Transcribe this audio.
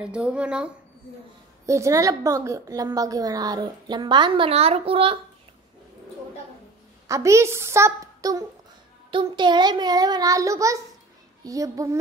दो बनाओ। इतना लंबा लंबा क्यों बना रहे हो? लंबा बना रहे हो पूरा। अभी सब तुम टेढ़े मेढ़े बना लो बस। ये।